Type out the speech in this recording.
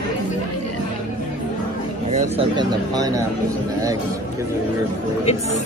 I gotta stop getting the pineapples and the eggs. It gives it a weird flavor. It's